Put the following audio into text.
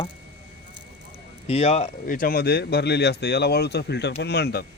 ही याच्यामध्ये भरलेली असते. याला वाळूचा फिल्टर पण म्हणतात.